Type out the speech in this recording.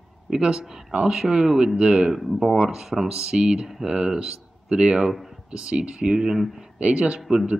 Because I'll show you with the board from Seeed Studio, the Seeed Fusion, they just put the